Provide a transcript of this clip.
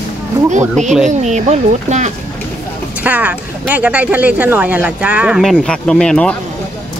โอ้ ขนลุกเลย ปีหนึ่งนี่บ่หลุดนะ จ้า แม่ก็ได้เทื่อเล็กเทื่อน้อยนั่นล่ะจ้า โอ้ แม่นคักเนาะแม่เนาะ